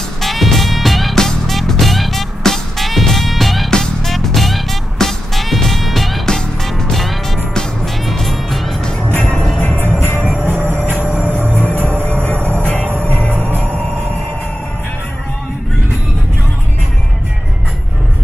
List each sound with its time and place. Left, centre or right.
0.2 s music: centre
9.2 s music: centre
9.8 s music: right
11.4 s music: left